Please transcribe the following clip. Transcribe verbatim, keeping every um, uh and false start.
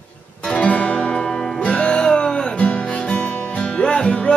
Run, rabbit, run.